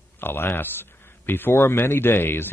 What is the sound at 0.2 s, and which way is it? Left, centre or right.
Speech, left.